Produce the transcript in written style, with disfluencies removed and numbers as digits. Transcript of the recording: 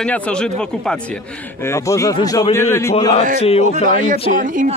Co Żyd w okupację. A poza tym to byli Polacy i Ukraińcy. Pan im.